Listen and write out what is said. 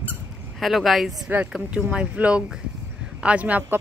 Hello guys, welcome to my vlog. आज मैं आपको।